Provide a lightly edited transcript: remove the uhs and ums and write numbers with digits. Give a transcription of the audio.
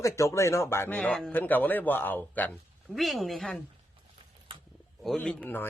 ก็จบเลยเนาะบาดนี้เนาะ แม่น เพิ่นก็บ่เลยบ่เอากัน วิ่งนี่หั่น โอ้ย วิ่งน้อย